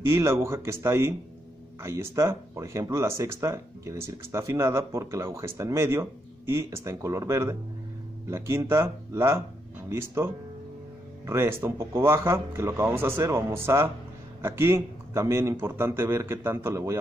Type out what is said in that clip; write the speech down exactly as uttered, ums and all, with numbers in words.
Y la aguja que está ahí, ahí está. Por ejemplo, la sexta quiere decir que está afinada porque la aguja está en medio y está en color verde. La quinta, la, listo. Re está un poco baja, que es lo que vamos a hacer, vamos a, aquí también importante ver qué tanto le voy a